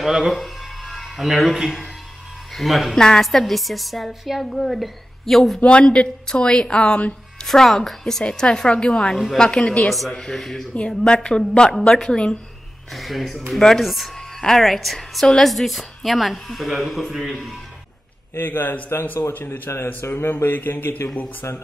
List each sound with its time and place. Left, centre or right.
0.0 s a woman's voice: centre
5.6 s a woman's voice: centre
7.4 s a woman's voice: centre
9.1 s a woman's voice: centre
9.4 s a woman's voice: centre
9.8 s a woman's voice: centre
12.9 s a woman's voice: centre
18.3 s speech: left
20.0 s speech: left